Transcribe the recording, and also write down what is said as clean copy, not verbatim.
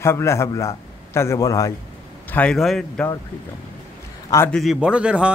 হ্যাবলা হ্যাবলা, তাদের বলা হয় থাইরয়েড ডরফিজম। আর যদি বড়দের হয়